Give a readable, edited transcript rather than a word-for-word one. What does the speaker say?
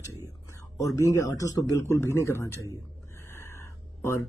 चाहिए और being a artist तो बिल्कुल भी नहीं करना चाहिए। और।